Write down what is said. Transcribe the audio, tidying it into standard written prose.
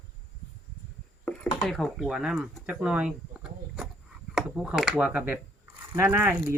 ใส่ข้าวคั่วนำจักหน่อย กระปุกข้าวคั่วกับแบบหน้าๆอีหลี